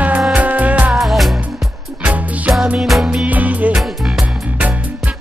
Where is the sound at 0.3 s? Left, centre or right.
Right.